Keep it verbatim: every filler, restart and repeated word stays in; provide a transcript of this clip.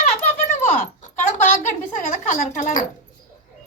పాప నువ్వు కడుపు బాగా కనిపిస్తుంది కదా, కలర్ కలర్.